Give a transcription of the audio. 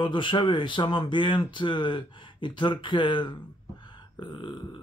Oduševio i sam ambijent i trke.